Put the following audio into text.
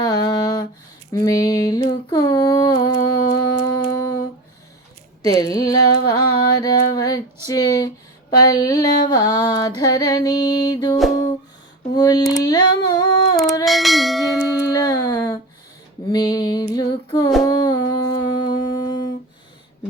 మేలుకో. తెల్లవారవచ్చే పల్లవాధర నీదు ఉల్లమో రంజిల్ల మేలుకో.